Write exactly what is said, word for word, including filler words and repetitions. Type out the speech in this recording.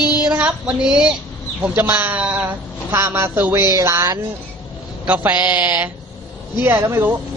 นะครับ วันนี้ผมจะมา พามา survey ร้าน กาแฟ เฮียก็ไม่รู้